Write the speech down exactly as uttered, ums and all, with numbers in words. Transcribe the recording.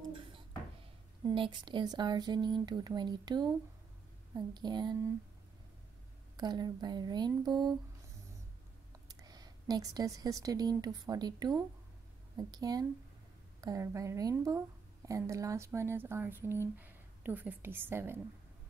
Next is arginine two twenty-two, again color by rainbow. Next is histidine two forty-two, again color by rainbow, and the last one is arginine two fifty-seven.